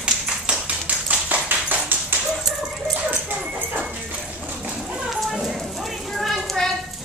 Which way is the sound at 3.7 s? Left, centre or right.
Right.